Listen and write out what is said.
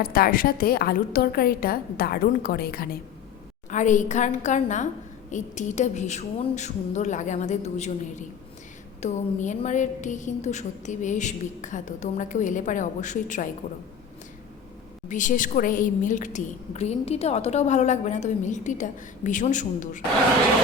আর তার সাথে আলুর তরকারিটা দারুণ করে এখানে। আর এইখানকার না এই টিটা ভীষণ সুন্দর লাগে আমাদের দুজনেরই। তো মিয়ানমারের টি কিন্তু সত্যি বেশ বিখ্যাত, তোমরা কেউ এলে পারে অবশ্যই ট্রাই করো। বিশেষ করে এই milk tea, green টিটা অতটাও ভালো লাগবে না, তবে মিল্ক টিটা ভীষণ সুন্দর।